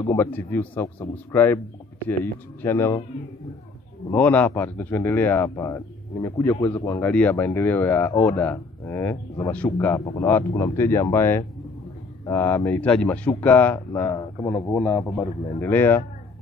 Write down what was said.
Gomba TV, usisahau kusubscribe kupitia YouTube channel. Unaona hapa tunachoendelea hapa, nimekuja kuweza kuangalia maendeleo ya oda za mashuka hapa. Kuna mteja ambaye amehitaji mashuka na kama unavyoona hapa bado tunaendelea.